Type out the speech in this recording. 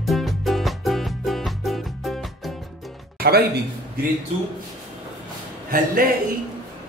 حبايبي grade 2 هنلاقي.